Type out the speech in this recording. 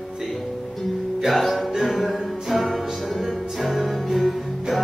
สี่ การเดินทางฉันและเธอคือ